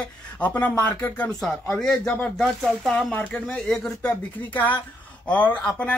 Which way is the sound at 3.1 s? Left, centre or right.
Centre.